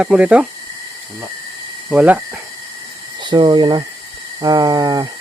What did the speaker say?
Mo dito? Wala. Wala. So, yun na.